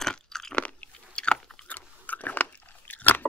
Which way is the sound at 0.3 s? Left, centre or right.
Centre.